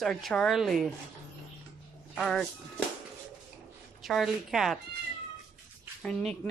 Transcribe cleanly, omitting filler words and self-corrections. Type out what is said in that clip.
Our Charlie. Our Charlie cat. Her nickname.